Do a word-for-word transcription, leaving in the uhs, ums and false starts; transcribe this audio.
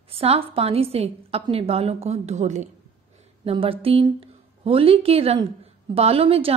साफ पानी से अपने बालों को धो लें। नंबर तीन, होली के रंग बालों में।